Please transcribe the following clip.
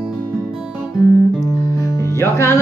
Jag kan.